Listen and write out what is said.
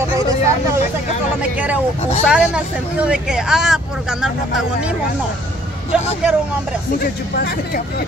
Regresando, yo sé que solo me quiere usar en el sentido de que, por ganar protagonismo, no. Yo no quiero un hombre así. Mucho chupaste, cabrón.